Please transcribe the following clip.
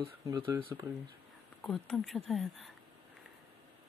Готовится прыгнуть. Кот там что-то это.